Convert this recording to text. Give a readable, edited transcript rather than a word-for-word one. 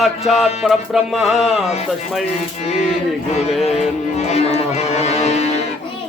ಸಾಕ್ಷಾತ್ ಪರಬ್ರಹ್ಮ ತಸ್ಮೈ ಶ್ರೀ ಗುರುವೇ ನಮಃ.